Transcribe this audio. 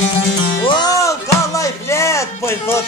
O, kallaj flet, po i thot.